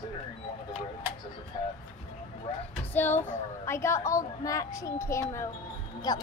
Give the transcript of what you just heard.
So I got all matching camo. Got